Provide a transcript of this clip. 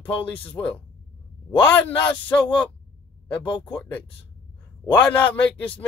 Police as well. Why not show up at both court dates? Why not make this